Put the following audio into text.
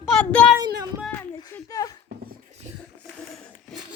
Нападай на мене, чи ти.